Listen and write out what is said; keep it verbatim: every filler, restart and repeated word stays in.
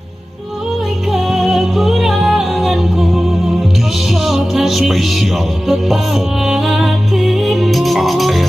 Kekuranganku. This is special perform A R.